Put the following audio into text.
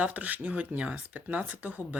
Завтрашнього дня, з 15.